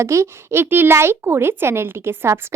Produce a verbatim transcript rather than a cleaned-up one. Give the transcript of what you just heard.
আগে একটি লাইক করে চ্যানেলটিকে সাবস্ক্রাইব।